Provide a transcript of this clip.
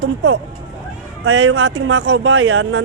Tumpo. Kaya yung ating mga kaubayan na